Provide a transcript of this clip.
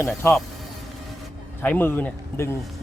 น่ะชอบ ใช้มือเนี่ยดึง